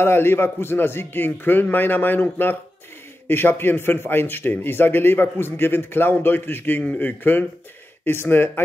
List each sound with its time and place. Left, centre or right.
0.0 s a man's voice: left